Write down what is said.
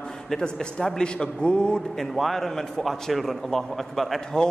Let us establish a good environment for our children. Allahu Akbar. At home.